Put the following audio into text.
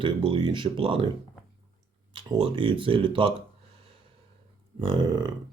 Були інші плани. От, і цей літак.